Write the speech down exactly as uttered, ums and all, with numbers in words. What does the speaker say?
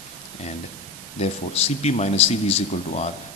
And therefore C P minus C V is equal to R.